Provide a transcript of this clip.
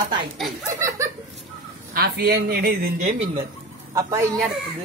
ആഫിയ തന്നെയാണ് ഇതിന്റെയും വിന്നർ. അപ്പൊ ഇനി അടുത്തത്.